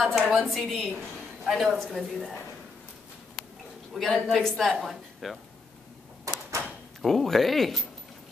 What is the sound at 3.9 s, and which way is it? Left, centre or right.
Speech, centre.